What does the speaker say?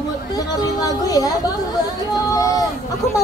Dengerin lagu ya. Betul banget. Aku mau.